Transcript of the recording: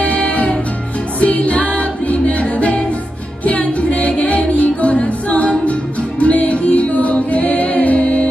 Si la primera vez que entregué mi corazón me equivoqué.